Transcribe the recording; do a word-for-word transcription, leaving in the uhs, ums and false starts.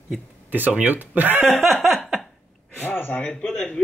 T'es sur mute. Ah, ça arrête pas d'arriver.